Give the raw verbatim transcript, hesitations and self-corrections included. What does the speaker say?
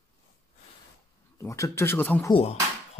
哇，这这是个仓库啊！